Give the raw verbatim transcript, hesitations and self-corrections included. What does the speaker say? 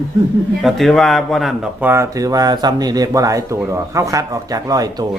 ก็ถือว่าบ่นั่นดอกพอถือว่าซ้ำนี่เรียกบ่หลายตัวดอกเฮาคัดออกจากร้อยตัว